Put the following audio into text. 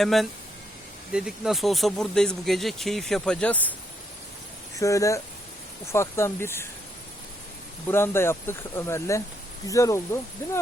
Hemen dedik nasıl olsa buradayız bu gece, keyif yapacağız. Şöyle ufaktan bir branda yaptık Ömer'le. Güzel oldu. Değil mi?